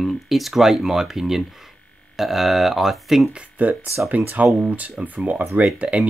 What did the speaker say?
It's great in my opinion. I think that I've been told, and from what I've read, that